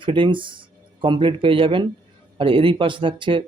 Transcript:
Fittings complete পেয়ে যাবেন। আর এরই পাশে থাকছে।